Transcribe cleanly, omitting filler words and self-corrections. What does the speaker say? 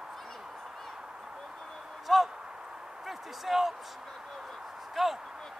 So, 50 sit-ups. Go.